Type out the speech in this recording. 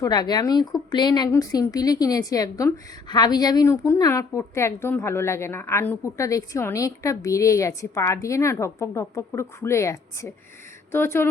আগে আমি খুব প্লেন একদম সিম্পলই কিনেছি, একদম হাবিজাবি নুপুর না আমার পরতে একদম ভালো লাগে না। আর নুপুরটা দেখছি অনেকটা বেড়ে গেছে, পা দিয়ে না ঢকপক ঢকপক করে খুলে যাচ্ছে। তো চলুন।